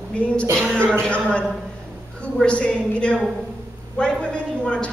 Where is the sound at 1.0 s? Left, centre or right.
Centre.